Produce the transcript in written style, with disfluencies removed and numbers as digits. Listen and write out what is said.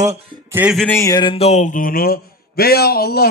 Keyfinin yerinde olduğunu veya Allah